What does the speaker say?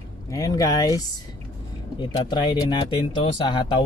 Ngayon guys, itatry din natin to sa Hataw.